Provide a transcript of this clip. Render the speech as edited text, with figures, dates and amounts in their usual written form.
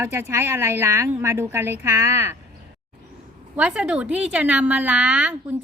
เราจะใช้อะไรล้างมาดูกันเลยค่ะ วัสดุที่จะนำมาล้างกุญ